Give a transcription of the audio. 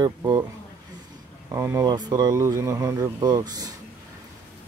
But I don't know if I feel like losing $100.